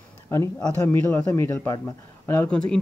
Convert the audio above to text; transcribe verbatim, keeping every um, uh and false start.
अनि अथवा मिडल अथवा मिडल पार्टमा। अनि अर्को हुन्छ।